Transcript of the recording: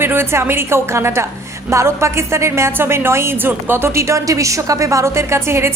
রয়েছে আমেরিকা ও কানাডা। ভারত পাকিস্তানের ম্যাচ হবে 9 জুন। গত টি-20 বিশ্বকাপে ভারতের কাছে হেরেছে।